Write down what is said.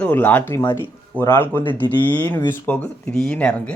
ஒரு லாட்ரி மாதிரி. ஒரு ஆளுக்கு வந்து திடீர்னு வியூஸ் போகும், திடீர்னு இறங்கு.